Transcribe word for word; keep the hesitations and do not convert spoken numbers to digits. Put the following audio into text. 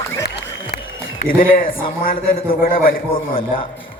ഇതിലെ സമ്മാനത്തിന്റെ തുകയുടെ വലിപ്പമൊന്നുമല്ല.